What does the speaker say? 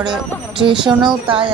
স্টেশনেও তাই।